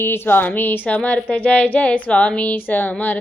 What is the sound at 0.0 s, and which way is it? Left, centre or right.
Speech, left.